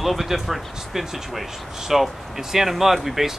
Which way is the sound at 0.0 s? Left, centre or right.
Centre.